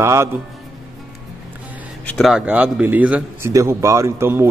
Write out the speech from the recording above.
Estragado, beleza? Se derrubaram, então.